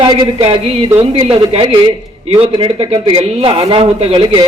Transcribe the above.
ಆಗಿದ್ದಕ್ಕಾಗಿ, ಇದೊಂದಿಲ್ಲದಕ್ಕಾಗಿ ಇವತ್ತು ನಡೀತಕ್ಕಂಥ ಎಲ್ಲ ಅನಾಹುತಗಳಿಗೆ.